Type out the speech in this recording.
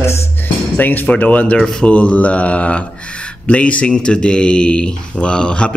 Thanks for the wonderful blessing today. Wow, happy.